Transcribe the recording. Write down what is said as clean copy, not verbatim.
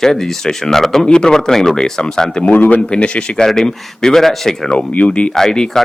Registration നടത്തും. ഈ പ്രവർത്തനങ്ങളിലൂടെ സംസ്ഥാനത്തെ മുഴുവൻ ഭിന്നശേഷിക്കാരുടെയും വിവര ശേഖരണവും UDID card.